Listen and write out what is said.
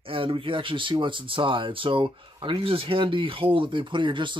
and we can actually see what's inside. So I'm going to use this handy hole that they put here just to